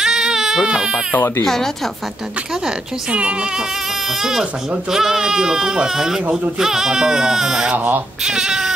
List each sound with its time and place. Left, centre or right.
0.0 s baby cry: centre
1.4 s speech: centre
2.6 s a woman's voice: right
4.1 s speech: centre
7.7 s speech: right
8.2 s speech: centre